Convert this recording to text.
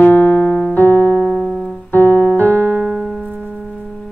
(no speech)